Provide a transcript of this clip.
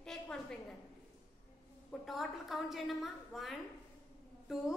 Take one finger. ఇప్పుడు total count చేయండి అమ్మా. 1 2.